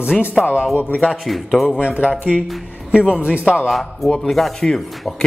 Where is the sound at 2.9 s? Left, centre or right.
Right.